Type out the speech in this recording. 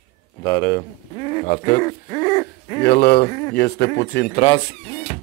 Dar atât. El este puțin tras.